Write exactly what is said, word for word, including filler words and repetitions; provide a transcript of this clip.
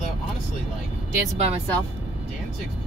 Though, honestly, like... Dancing by myself. Danzig's